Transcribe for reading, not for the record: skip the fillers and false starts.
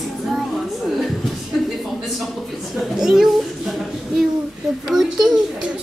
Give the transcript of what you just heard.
Des formations professionnelles. Le petit.